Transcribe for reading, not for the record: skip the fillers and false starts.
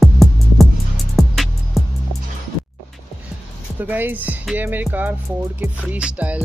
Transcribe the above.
तो गाइज ये है मेरी कार फोर्ड की फ्री स्टाइल।